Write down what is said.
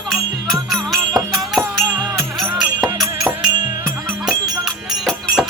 சிவனார் வந்தாரா.